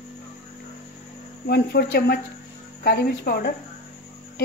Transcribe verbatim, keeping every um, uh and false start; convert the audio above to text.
One four चम्मच काली मिर्च powder.